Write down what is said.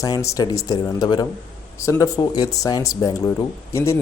Science Studies Thiruvananthapuram, Centre for Earth Science Bengaluru, Indian.